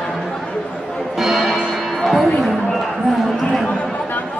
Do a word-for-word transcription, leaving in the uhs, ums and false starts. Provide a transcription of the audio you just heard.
Podium, round one.